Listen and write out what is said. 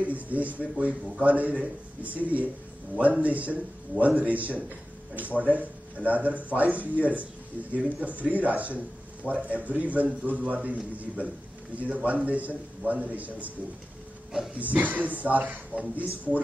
इस देश में कोई भूखा नहीं रहे, इसीलिए one nation one ration, and for that another 5 years is giving the free ration for everyone those who are the eligible, which is a one nation one ration scheme. और इसी के साथ on this 4.